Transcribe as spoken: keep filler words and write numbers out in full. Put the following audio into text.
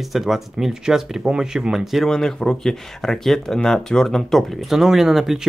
триста двадцать миль в час при помощи вмонтированных в руки ракет на твердом топливе. Установлена на плече.